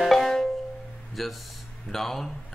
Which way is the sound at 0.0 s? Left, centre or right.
Centre.